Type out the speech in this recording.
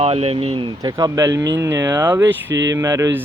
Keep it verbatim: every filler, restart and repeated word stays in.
Alemin. Tekabbel minna ve şfi merz.